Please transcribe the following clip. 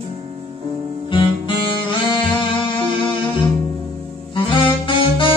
(no speech)